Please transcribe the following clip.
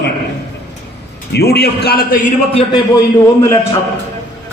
UDF കാലത്ത് 28.1 ലക്ഷം.